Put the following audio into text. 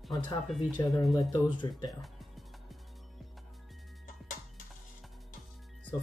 on top of each other and let those drip down. So